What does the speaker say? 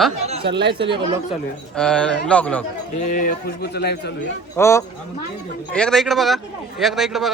Sir, live चालू आहे का व्लॉग चालू आहे? Log log. हे खुशबूचं लाईव्ह चालू आहे. हो, एकदा इकडे बघा, एकदा इकडे बघा.